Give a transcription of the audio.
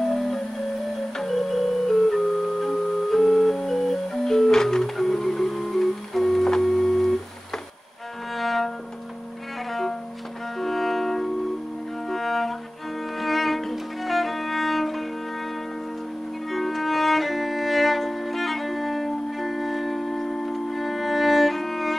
(no speech)